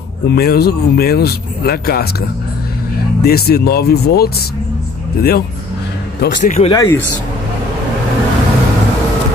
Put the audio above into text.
O menos na casca. Desse 9 volts, entendeu? Então você tem que olhar isso.